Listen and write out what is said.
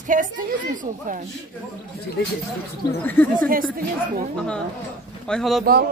Kestiniz mi Sultan? Siz kestiniz mi? Aha. Ay hala.